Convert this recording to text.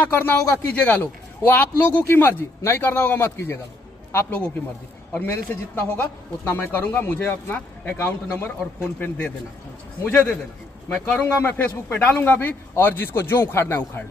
करना होगा कीजिएगा लोग, वो आप लोगों की मर्जी, नहीं करना होगा मत कीजिएगा लोग, आप लोगों की मर्जी। और मेरे से जितना होगा उतना मैं करूंगा। मुझे अपना अकाउंट नंबर और फोन पे दे देना, मुझे दे देना, मैं करूंगा, मैं फेसबुक पे डालूंगा भी, और जिसको जो उखाड़ना है उखाड़।